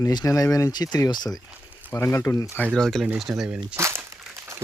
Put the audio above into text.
National highway నుంచి 3 వస్తుంది. Warangal to హైదరాబాద్కి వెళ్ళే నేషనల్ హైవే నుంచి.